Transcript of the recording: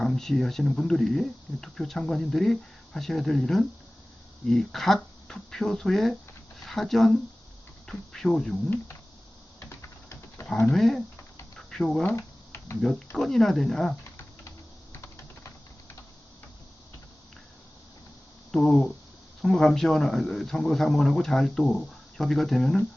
감시하시는 분들이, 투표 참관인들이 하셔야 될 일은 이 각 투표소의 사전 투표 중 관외 투표가 몇 건이나 되냐, 또 선거감시원, 선거사무원하고 잘 또 협의가 되면은.